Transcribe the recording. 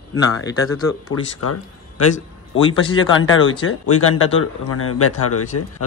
না, এটাতে তো পরিষ্কার। গাইজ, ওই পাশে যে কানটা রয়েছে ওই কানটা তোর মানে ব্যথা রয়েছে।